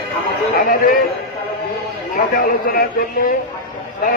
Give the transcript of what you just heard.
আমাদের সাথে আলোচনার জন্য।